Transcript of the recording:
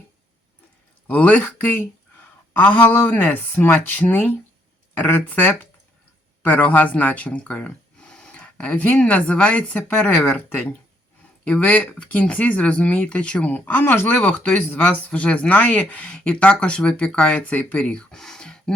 Легкий, а головне смачний рецепт пирога з начинкою. Він називається перевертень. І ви в кінці зрозумієте чому. А можливо, хтось з вас вже знає і також випікає цей пиріг.